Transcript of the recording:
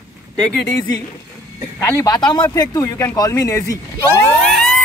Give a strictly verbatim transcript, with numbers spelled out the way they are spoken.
Take it easy, खाली बाता मत फेंक तू, you can call me Naezy.